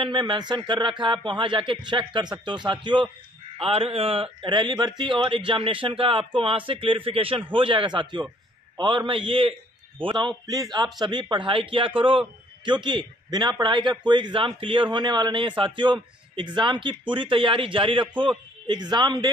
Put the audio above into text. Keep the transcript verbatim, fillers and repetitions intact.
में मेंशन कर रखा है, आप वहां जाके चेक कर सकते हो साथियों। और रैली भर्ती और एग्जामिनेशन का आपको वहां से क्लेरिफिकेशन हो जाएगा साथियों। और मैं ये बोलता हूँ, प्लीज़ आप सभी पढ़ाई किया करो, क्योंकि बिना पढ़ाई का कोई एग्ज़ाम क्लियर होने वाला नहीं है साथियों। एग्ज़ाम की पूरी तैयारी जारी रखो। Exam date.